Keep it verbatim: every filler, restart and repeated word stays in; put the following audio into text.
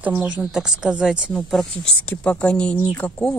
Можно так сказать, ну, практически пока не, никакого.